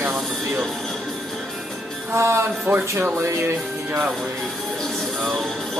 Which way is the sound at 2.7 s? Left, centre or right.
Right.